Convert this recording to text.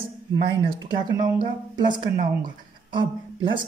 Minus, तो क्या करना होगा, प्लस करना होगा। अब प्लस।